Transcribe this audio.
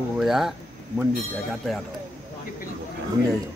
वयाः मन्दिर दय्‌काः तयातःगु। बुंगद्यःया।